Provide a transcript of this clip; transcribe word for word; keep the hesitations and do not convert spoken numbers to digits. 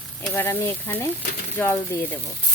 এবার আমি এখানে জল দিয়ে দেব।